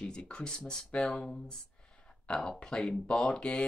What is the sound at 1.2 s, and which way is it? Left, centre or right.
Speech, left.